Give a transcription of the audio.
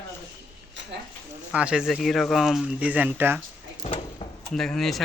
পাশে যে কীরকম ডিজাইনটা দেখেন। এই।